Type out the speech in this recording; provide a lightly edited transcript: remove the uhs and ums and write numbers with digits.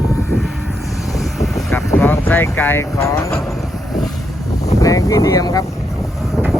กับคลองไส้ไก่ของ แปลงพี่เดียมครับ